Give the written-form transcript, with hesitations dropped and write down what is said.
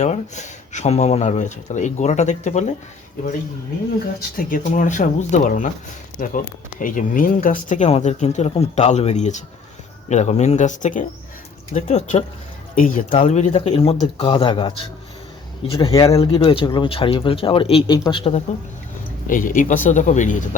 যাওয়ার সম্ভাবনা রয়েছে। তাহলে এই গোড়াটা দেখতে পেলে। এবার এই মেন গাছ থেকে তোমরা অনেক সময় বুঝতে পারো না, দেখো এই যে মেন গাছ থেকে আমাদের কিন্তু এরকম ডাল বেরিয়েছে। এই দেখো মেন গাছ থেকে দেখতে পাচ্ছ, এই যে ডাল বেরিয়ে দেখো এর মধ্যে গাঁদা গাছ, কিছুটা হেয়ার অ্যালগি রয়েছে, এগুলো আমি ছাড়িয়ে ফেলছি। আবার এই পাশটা দেখো, এই যে এই পাশেও দেখো বেরিয়েছে।